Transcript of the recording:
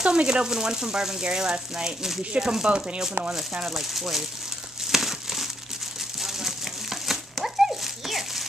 Told me he could open one from Barb and Gary last night, and he shook them both, and he opened the one that sounded like toys. What's in here?